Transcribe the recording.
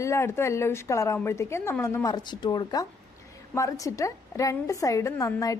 എല്ലായിടത്തും യെല്ലോയിഷ് കളറാകുമ്പോഴത്തേക്കും നമ്മളൊന്ന് മറിച്ചിട്ട് കൊടുക്കുക. മറിച്ചിട്ട് രണ്ട് സൈഡും നന്നായിട്ട്.